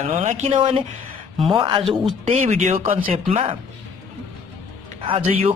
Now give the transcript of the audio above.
होला, किनभने म आज त्यही भिडियो कन्सेप्टमा आज यो।